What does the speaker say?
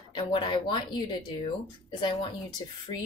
And what I want you to do is I want you to free